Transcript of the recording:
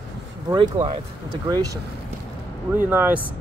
Brake light integration, really nice.